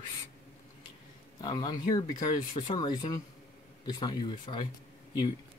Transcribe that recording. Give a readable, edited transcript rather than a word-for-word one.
I'm here because for some reason, it's not UEFI.